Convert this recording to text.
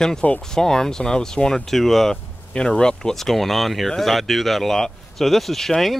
Kinfolk Farms, and I just wanted to interrupt what's going on here because I do that a lot. So this is Shane.